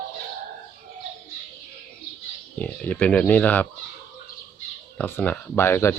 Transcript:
นี่จะเป็นแบบนี้นะครับ ลักษณะใบก็